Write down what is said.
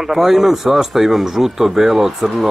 Pa imam svašta, imam žuto, belo, crno,